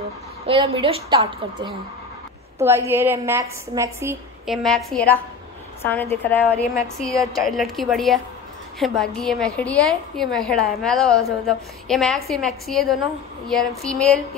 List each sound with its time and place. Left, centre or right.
0.5 s a woman's voice: centre
4.6 s a woman's voice: centre